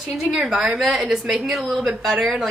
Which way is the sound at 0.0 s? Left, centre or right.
Centre.